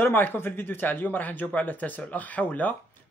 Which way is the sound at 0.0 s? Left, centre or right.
Left.